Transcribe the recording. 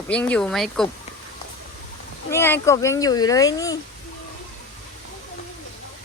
ยังอยู่ไหมกบ นี่ไงกบยังอยู่อยู่เลยนี่